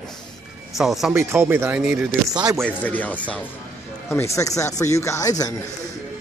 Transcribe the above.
So somebody told me that I needed to do a sideways video, so let me fix that for you guys and